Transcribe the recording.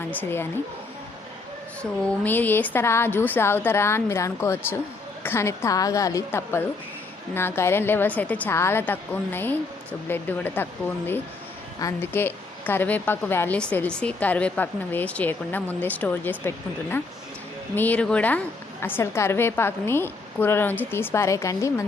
మంచిది అని. సో మీరు చేస్తారా, జ్యూస్ తాగుతారా అని మీరు అనుకోవచ్చు, కానీ తాగాలి తప్పదు. నాకు ఐరన్ లెవెల్స్ అయితే చాలా తక్కువ ఉన్నాయి. సో బ్లడ్ కూడా తక్కువ ఉంది. అందుకే కరివేపాకు వాల్యూస్ తెలిసి కరివేపాకును వేస్ట్ చేయకుండా ముందే స్టోర్ చేసి పెట్టుకుంటున్నా. మీరు కూడా అసలు కరివేపాకుని కూరలోంచి తీసి పారేయకండి.